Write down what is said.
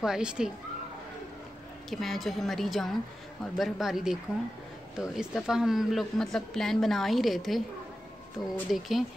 ख्वाहिश थी कि मैं जो है मरी जाऊँ और बर्फ़बारी देखूँ। तो इस दफ़ा हम लोग मतलब प्लान बना ही रहे थे, तो देखें।